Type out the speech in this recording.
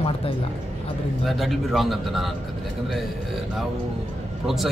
ಮಾಡ್ತಾ ಇಲ್ಲ. ಅದರಿಂದ That will be wrong ಅಂತ ನಾನು ಅನ್ಕೊಂತೀನಿ. ಯಾಕಂದರೆ ನಾವು ಪ್ರೋತ್ಸಾಹ.